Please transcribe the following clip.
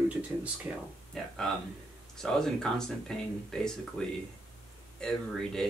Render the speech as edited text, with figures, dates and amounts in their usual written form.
To 10 scale. Yeah. So I was in constant pain basically every day.